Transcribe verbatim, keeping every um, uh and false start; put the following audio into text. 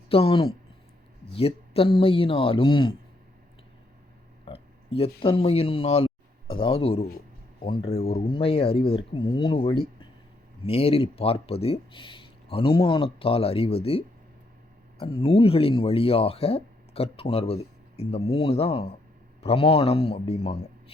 தானும் எத்தன்மையினாலும் எத்தன்மையினால், அதாவது ஒரு ஒன்று ஒரு உண்மையை அறிவதற்கு மூணு வழி: நேரில் பார்ப்பது, அனுமானத்தால் அறிவது, நூல்களின் வழியாக கற்றுணர்வது. இந்த மூணு தான் பிரமாணம் அப்படிம்பாங்க.